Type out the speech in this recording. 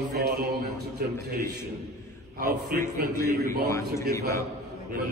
We fall into temptation, how frequently we want to give up when